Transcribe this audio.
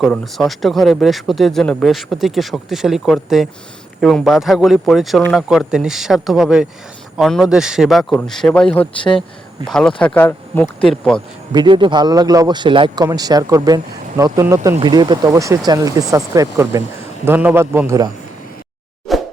করুন। ষষ্ঠ ঘরে বৃহস্পতির জন্য বৃহস্পতিকে শক্তিশালী করতে এবং বাধাগুলি পরিচালনা করতে নিঃস্বার্থভাবে অন্যদের সেবা করুন। সেবাই হচ্ছে ভালো থাকার মুক্তির পথ। ভিডিওটি ভালো লাগলে অবশ্যই like, comment, share করবেন। নতুন নতুন ভিডিও পেতে অবশ্যই চ্যানেলটি সাবস্ক্রাইব করবেন। ধন্যবাদ বন্ধুরা।